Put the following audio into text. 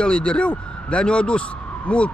El e de rău, dar ne-au adus mult.